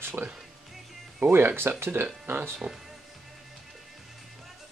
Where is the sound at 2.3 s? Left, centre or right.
Right.